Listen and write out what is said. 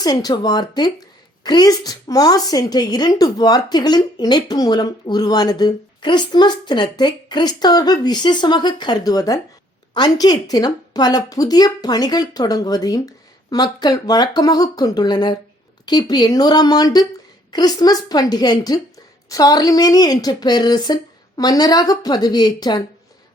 என்ற வார்த்தை Christ mass என்ற இரண்டு வார்த்தைகளின் இணைப்பு மூலம் உருவானது. கிறிஸ்துமஸ் தினத்தை கிறிஸ்தவர்கள் விசேஷமாக கருதுவதால் அன்றைய தினம் பல புதிய பணிகள் தொடங்குவதையும் மக்கள் வழக்கமாக கொண்டுள்ளனர். கிபி 800ஆம் ஆண்டு கிறிஸ்துமஸ் பண்டிகை அன்று சார்லிமேனி என்ற பேரரசன் மன்னராக பதவியேற்றான்.